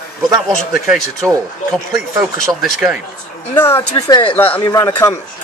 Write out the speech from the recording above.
But that wasn't the case at all. Complete focus on this game. No, to be fair, like, I mean, round the camp,